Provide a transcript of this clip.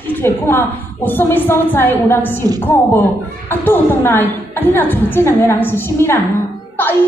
去揣看有啥物所在有人受苦无？啊，倒转来，啊，你若带这两个人是啥物人啊？大。